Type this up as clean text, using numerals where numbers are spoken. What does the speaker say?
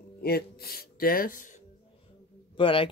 It's this, but I